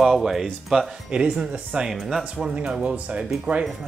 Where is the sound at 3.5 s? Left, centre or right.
Right.